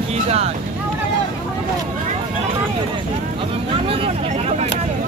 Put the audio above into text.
কি?